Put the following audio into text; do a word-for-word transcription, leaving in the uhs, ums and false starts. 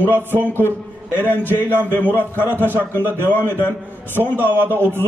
Murat Sonkur, Eren Ceylan ve Murat Karataş hakkında devam eden son davada otuz.